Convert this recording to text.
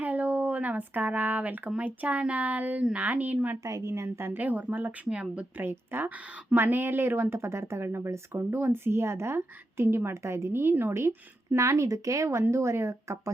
Hello, ನಮಸ್ಕಾರ, welcome my channel. ನಾನೇನು ಮಾಡ್ತಾಯಿದ್ದೀನಿ ಅಂತಂದರೆ, ವರಮಹಾಲಕ್ಷ್ಮಿ ಹಬ್ಬದ ಪ್ರಯುಕ್ತ ಮನೆಯಲ್ಲೇ ಇರುವಂಥ ಪದಾರ್ಥಗಳನ್ನ ಬಳಸ್ಕೊಂಡು ಒಂದು ಸಿಹಿಯಾದ ತಿಂಡಿ ಮಾಡ್ತಾಯಿದ್ದೀನಿ. ನೋಡಿ, ನಾನು ಇದಕ್ಕೆ 1.5 ಕಪ್.